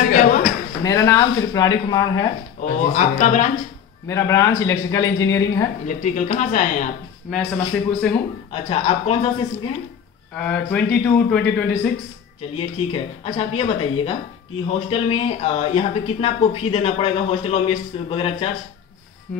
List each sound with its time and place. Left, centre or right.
0.1 s a sound: left
0.8 s speech: centre
2.6 s speech: left
4.1 s speech: centre
5.9 s speech: left
7.2 s a man's voice: centre
8.5 s speech: left
10.3 s a man's voice: centre
12.4 s speech: left